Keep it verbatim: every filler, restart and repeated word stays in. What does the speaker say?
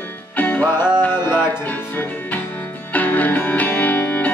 Well, I liked it at first.